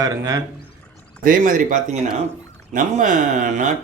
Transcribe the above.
இருங்க. அதே மாதிரி பார்த்தீங்கன்னா நம்ம நாட்டு.